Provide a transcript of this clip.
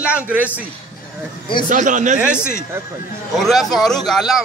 Langresi. Esi. Oru ẹfọ ọrug ala.